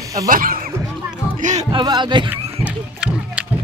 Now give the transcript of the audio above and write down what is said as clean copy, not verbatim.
Aba. Aba agay.